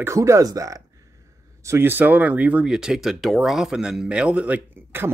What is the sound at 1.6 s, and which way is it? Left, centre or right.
Speech, right.